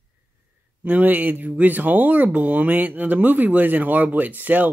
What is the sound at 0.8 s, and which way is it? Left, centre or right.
Speech, right.